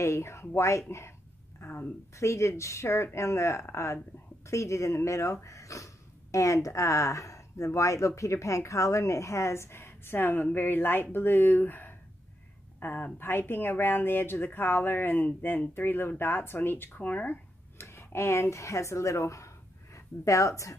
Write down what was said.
A white pleated shirt in the pleated in the middle, and the white little Peter Pan collar, and it has some very light blue piping around the edge of the collar, and then three little dots on each corner, and has a little belt.